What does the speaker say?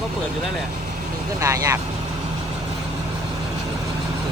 ก็เปิดอยู่แล้วแหละ คือหนายาก